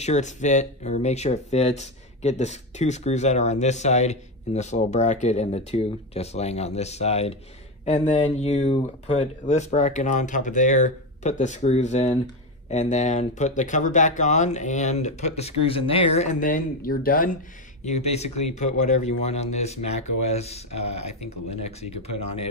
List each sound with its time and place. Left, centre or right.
0.0 s speech: left